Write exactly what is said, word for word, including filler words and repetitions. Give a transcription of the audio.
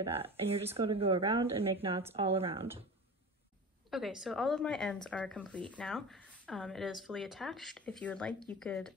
That, and you're just going to go around and make knots all around. Okay, so all of my ends are complete now. Um, it is fully attached. If you would like, you could